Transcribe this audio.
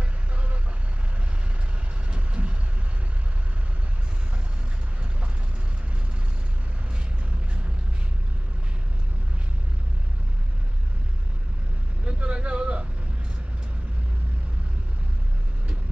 ಇನ್ನೊಂಚೂರು ಹಂಗೆ ಹೋಗು.